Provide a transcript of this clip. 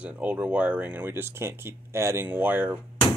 And older wiring, and we just can't keep adding wire.